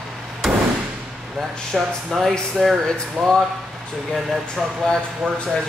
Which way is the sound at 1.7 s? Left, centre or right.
Centre.